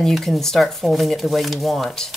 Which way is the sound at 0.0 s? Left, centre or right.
Centre.